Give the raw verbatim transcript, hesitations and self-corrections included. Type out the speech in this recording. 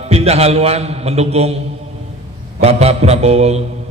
Pindah haluan mendukung Bapak Prabowo.